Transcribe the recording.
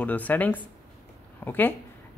Go to the settings. Okay.